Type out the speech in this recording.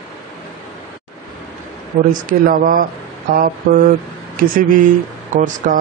और इसके अलावा आप किसी भी कोर्स का।